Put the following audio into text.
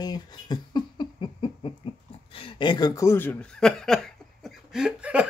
In conclusion.